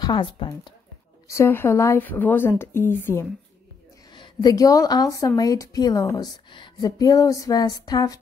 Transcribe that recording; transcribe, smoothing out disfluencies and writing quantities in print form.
Husband. So her life wasn't easy. The girl also made pillows. The pillows were stuffed.